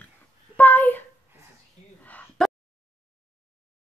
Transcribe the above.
Bye!